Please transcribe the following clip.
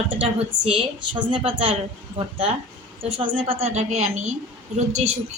ভর্তাটা হচ্ছে সজনে পাতার ভর্তা। তো সজনে পাতাটাকে আমি রোদ্রে।